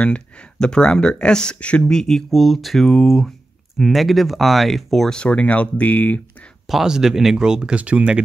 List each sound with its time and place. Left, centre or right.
0.0 s speech: centre
5.1 s speech: centre
6.7 s speech: centre